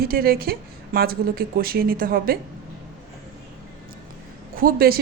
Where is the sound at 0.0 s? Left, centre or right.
Right.